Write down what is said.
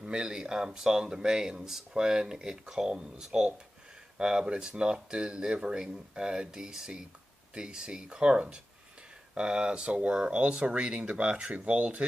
milliamps on the mains when it comes up, but it's not delivering DC current. So we're also reading the battery voltage.